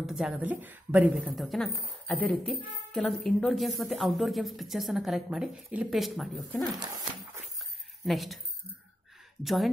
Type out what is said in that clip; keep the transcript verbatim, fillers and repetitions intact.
ಜಾಗದಲ್ಲಿ ಬರಿಬೇಕಂತೆ, ಓಕೆನಾ? ಅದೇ ರೀತಿ ಕೆಲವೊಂದು ಇಂಡೋರ್ ಗೇಮ್ಸ್ ಮತ್ತು ಔಟ್ಡೋರ್ ಗೇಮ್ಸ್ ಪಿಕ್ಚರ್ಸನ್ನು ಕಲೆಕ್ಟ್ ಮಾಡಿ ಇಲ್ಲಿ ಪೇಸ್ಟ್ ಮಾಡಿ, ಓಕೆನಾ? Next, join.